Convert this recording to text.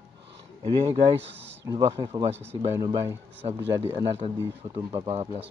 Ebyen guys, nou pa fè enfòmasyon, se bay nou bay. San pli tade, ann al tande Fantom Papa Rap la.